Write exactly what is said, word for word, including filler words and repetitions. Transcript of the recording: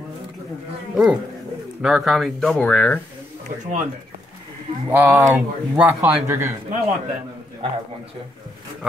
Ooh, Narukami double rare. Which one? Uh, Rock Climb Dragoon. I want that. I have one too.